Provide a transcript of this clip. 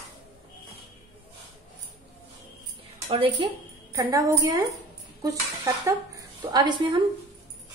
और देखिए ठंडा हो गया है कुछ हद तक। तो अब इसमें हम